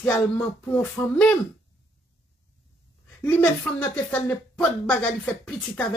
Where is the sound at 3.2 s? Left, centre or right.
Centre.